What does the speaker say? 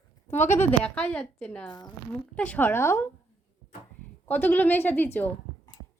তোমাকে তো দেখাই যাচ্ছে না, মুখটা সরাও। কতগুলো মেয়ে সাজিয়েছো?